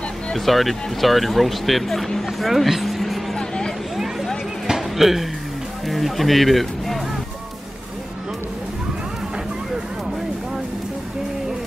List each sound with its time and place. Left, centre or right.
0.3 s speech: centre
2.7 s vehicle: centre
3.3 s a sound: centre
3.9 s a sound: centre
4.6 s music: centre
5.9 s speech: centre